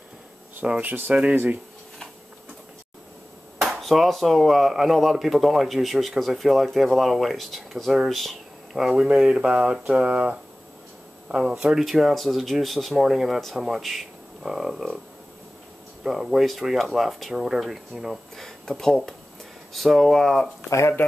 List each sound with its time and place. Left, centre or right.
0.8 s speech: right
3.6 s speech: centre
16.0 s speech: centre